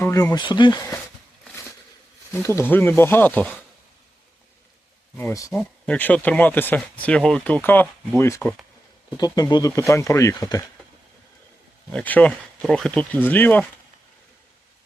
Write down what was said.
Рулюємо сюди. Ну, тут глини багато. Ось, ну, якщо триматися цього кілка близько, то тут не буде питань проїхати. Якщо трохи тут зліва,